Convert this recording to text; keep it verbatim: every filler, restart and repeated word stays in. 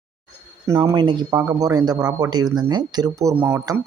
நாம் இன்றைக்கி பார்க்க போகிற இந்த ப்ராப்பர்ட்டி இருந்துங்க திருப்பூர் மாவட்டம்.